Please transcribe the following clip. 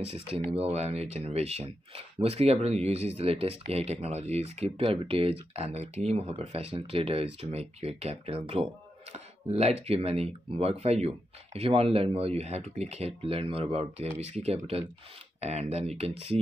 Sustainable revenue generation. Wiskii Capital uses the latest AI technologies, crypto arbitrage, and a team of professional traders to make your capital grow. Let your money work for you. If you want to learn more, you have to click here to learn more about the Wiskii Capital, and then you can see.